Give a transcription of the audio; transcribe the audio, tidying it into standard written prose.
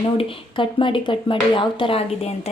ನೋಡಿ, ಕಟ್ ಮಾಡಿ ಕಟ್ ಮಾಡಿ ಯಾವ ಥರ ಆಗಿದೆ ಅಂತ.